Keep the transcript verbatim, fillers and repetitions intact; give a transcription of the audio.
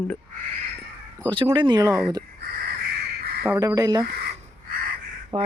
കുറച്ചും കൂടി നീളമാവും ഇത്. അപ്പോൾ അവിടെ ഇവിടെ എല്ലാം.